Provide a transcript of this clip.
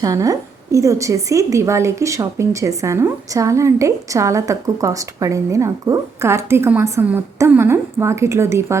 Channel. ఇది వచ్చేసి దివాళీకి shopping చేశాను. చాలా అంటే చాలా తక్కువ కాస్ట్ పడింది నాకు. కార్తీక మాసం మొత్తం మనం వాకిట్లో దీపాలు.